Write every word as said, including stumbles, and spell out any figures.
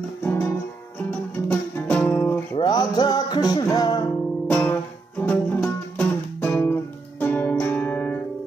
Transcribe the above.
Radha Krishna.